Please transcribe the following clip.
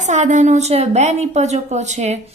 સાધનો છે, બે નિપજકો છે.